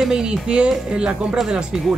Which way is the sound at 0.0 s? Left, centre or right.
Centre.